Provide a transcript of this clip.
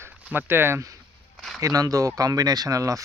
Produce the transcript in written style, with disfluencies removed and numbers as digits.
ಮತ್ತು ಇನ್ನೊಂದು ಕಾಂಬಿನೇಷನಲ್ಲಿ ನಾವು.